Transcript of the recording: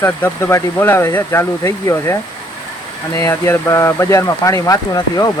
ધબધબાટી બોલાવે છે, ચાલુ થઈ ગયો છે અને અત્યારે બજારમાં પાણી માતું નથી હો.